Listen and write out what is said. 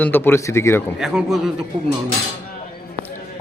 পর্যন্ত পরিস্থিতি কীরকম? এখন পর্যন্ত খুব নর্মাল।